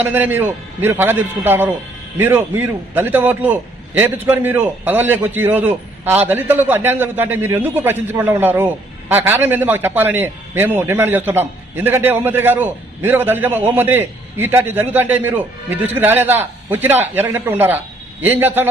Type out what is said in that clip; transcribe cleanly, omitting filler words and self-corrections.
మీదనే మీరు పగ తీర్చుకుంటున్నారు. మీరు దళిత ఓట్లు వేయించుకొని మీరు పదవుల్లోకి వచ్చి ఈరోజు ఆ దళితులకు అన్యాయం జరుగుతుంటే మీరు ఎందుకు ప్రశ్నించకుండా ఉన్నారు? ఆ కారణం ఏంది మాకు చెప్పాలని మేము డిమాండ్ చేస్తున్నాం. ఎందుకంటే హోంమంత్రి గారు, మీరు ఒక దళిత హోంమంత్రి, ఇట్లాంటి జరుగుతుంటే మీరు మీ దృష్టికి రాలేదా? వచ్చినా ఎరగినట్టు ఉన్నారా? ఏం చేస్తున్నారు?